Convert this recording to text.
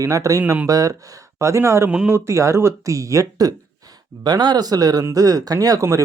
Train number 16368 பனாரஸிலிருந்து Kanyakumari.